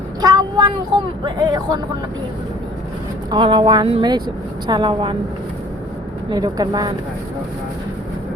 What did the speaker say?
ชาววันคมเอ้ยคนละเพลงคนละเพลง อรวรรณไม่ได้ชาละวัน ในดูกันบ้าน ใช่ก็